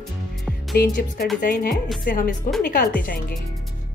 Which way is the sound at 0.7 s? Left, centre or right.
Left.